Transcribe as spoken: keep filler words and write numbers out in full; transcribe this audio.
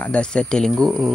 That's a Telugu.